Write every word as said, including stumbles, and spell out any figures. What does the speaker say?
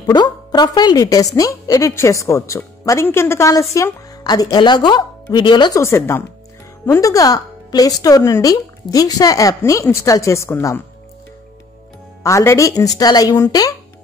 ఇప్పుడు profile డీటెయిల్స్ని edit చేసుకోవచ్చు. మరి ఇంకెందుకు ఆలస్యం, అది ఎలాగో వీడియోలో చూసేద్దాం. ముందుగా ప్లే స్టోర్ నుండి దీక్ష యాప్ని ఇన్స్టాల్ చేసుకుందాం. ఆల్రెడీ ఇన్స్టాల్ అయి ఉంటే.